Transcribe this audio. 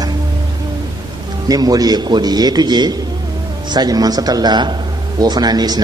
Niŋ moolu ye i koo dii, i ye i tu jee, saayiŋ Mansa Tallaa wo fanaŋ niŋ i si.